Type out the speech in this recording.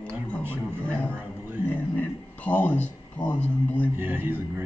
Letterman show forever, I believe. Yeah, man, Paul is unbelievable. Yeah, he's a great.